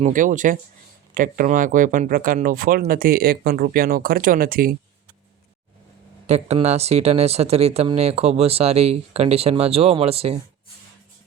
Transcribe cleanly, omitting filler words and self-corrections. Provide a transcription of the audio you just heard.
કેવું છે. ટ્રેક્ટરમાં કોઈ પણ પ્રકારનો ફોલ્ટ નથી, એક પણ રૂપિયાનો ખર્ચો નથી. ટ્રેક્ટરના સીટ અને છત્રી તમને ખૂબ સારી કન્ડિશનમાં જોવા મળશે.